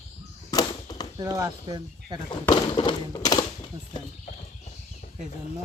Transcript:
আপনারাও আসবেন, একটা করে বুঝছেন, এই জন্য।